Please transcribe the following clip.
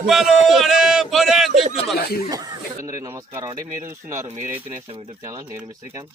అందరికీ నమస్కారం అండి. మీరు చూస్తున్నారు మీరైతే నేస్తం యూట్యూబ్ ఛానల్. నేను మీ శ్రీకాంత్.